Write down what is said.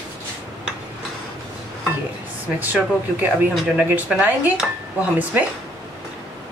ये इस मिक्सचर को, क्योंकि अभी हम जो नगेट्स बनाएंगे वो हम इसमें।